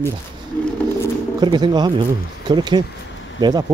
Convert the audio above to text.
그렇게 생각하면 그렇게 내다.